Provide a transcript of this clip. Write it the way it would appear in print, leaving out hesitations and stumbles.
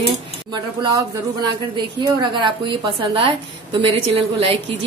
मटर पुलाव आप ज़रूर बनाकर देखिए और अगर आपको ये पसंद आए तो मेरे चैनल को लाइक कीजिए।